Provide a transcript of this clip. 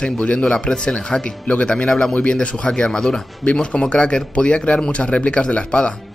Imbuyendo la pretzel en Haki, lo que también habla muy bien de su Haki armadura. Vimos como Cracker podía crear muchas réplicas de la espada.